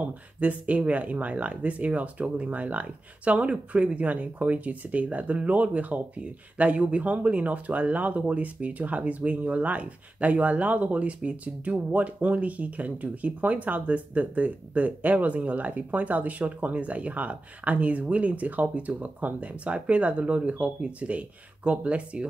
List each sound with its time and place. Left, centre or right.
0.4 s speech: right